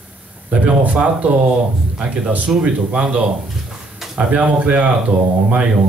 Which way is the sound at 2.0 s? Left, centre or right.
Right.